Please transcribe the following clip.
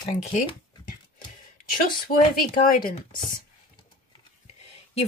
Thank you. Trustworthy guidance. Your